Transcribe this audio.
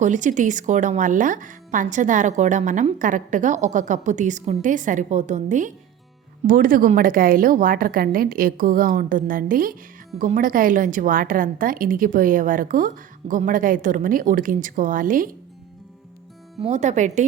కొలిచి తీసుకోవడం వల్ల పంచదార కూడా మనం కరెక్ట్గా ఒక కప్పు తీసుకుంటే సరిపోతుంది. బూడిద గుమ్మడికాయలు వాటర్ కంటెంట్ ఎక్కువగా ఉంటుందండి. గుమ్మడికాయలోంచి వాటర్ అంతా ఇనికిపోయే వరకు గుమ్మడికాయ తురుముని ఉడికించుకోవాలి. మూత పెట్టి.